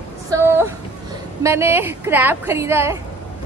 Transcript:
सो मैंने क्रैब खरीदा है।